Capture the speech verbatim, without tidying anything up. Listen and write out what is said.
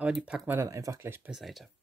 Aber die packen wir dann einfach gleich beiseite.